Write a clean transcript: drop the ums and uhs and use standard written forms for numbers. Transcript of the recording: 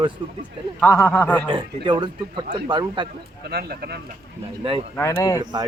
तूप दिसतं ना? हा हा हा हा ते तेवढंच तूप फटकन मारून टाकलं. नाही नाही. नाही नाही. इकडे.